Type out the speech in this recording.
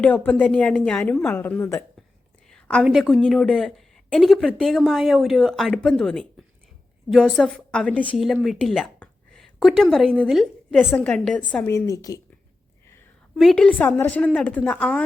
ഒപ്പം തന്നെയാണ് ഞാനും വളർന്നത്. അവന്റെ കുഞ്ഞിനോട് എനിക്ക് പ്രത്യേകമായ ഒരു അടുപ്പം തോന്നി. ജോസഫ് അവന്റെ ശീലം വിട്ടില്ല. കുറ്റം പറയുന്നതിൽ രസം കണ്ട് സമയം നീക്കി. വീട്ടിൽ സന്ദർശനം നടത്തുന്ന.